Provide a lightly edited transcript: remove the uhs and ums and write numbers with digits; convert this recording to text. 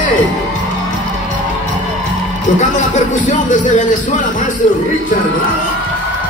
Tocando la percusión desde Venezuela, maestro Richard Bravo.